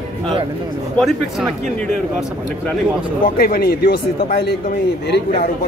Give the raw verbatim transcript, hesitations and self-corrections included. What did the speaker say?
परिप्रेक्ष्यमा के निर्णयहरू गर्छ भन्ने कुरा नै महत्त्वपूर्ण। पक्कै पनि दिवस, तपाईँले एकदमै धेरै कुराहरू।